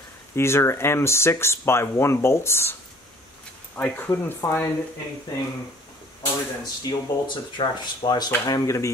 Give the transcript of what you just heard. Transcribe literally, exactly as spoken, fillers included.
These are M six by one bolts. I couldn't find anything other than steel bolts at the Tractor Supply, so I am gonna be